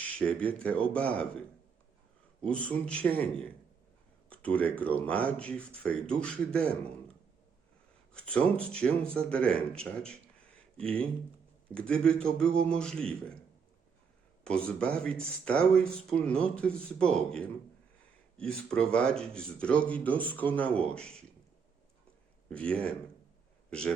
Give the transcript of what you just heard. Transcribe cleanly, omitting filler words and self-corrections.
Siebie te obawy. Usuń cienie, które gromadzi w twej duszy demon, chcąc cię zadręczać i, gdyby to było możliwe, pozbawić stałej wspólnoty z Bogiem i sprowadzić z drogi doskonałości. Wiem, że